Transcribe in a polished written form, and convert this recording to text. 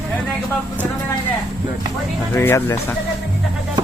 Riyadh Lesa.